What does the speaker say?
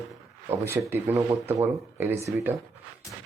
অফিসের টিফিনও করতে পারো এই রেসিপিটা।